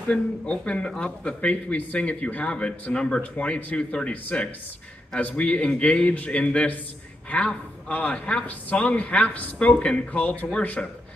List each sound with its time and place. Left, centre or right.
0.1 s a man's voice: left
10.8 s a man's voice: centre